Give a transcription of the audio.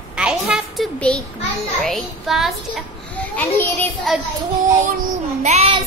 I have to bake breakfast and here is a total mess.